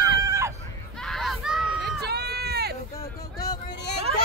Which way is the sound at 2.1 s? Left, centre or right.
Right.